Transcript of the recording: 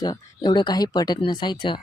एवढं काही पटत नसायचं.